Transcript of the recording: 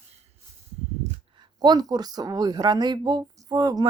Конкурс виграний був. В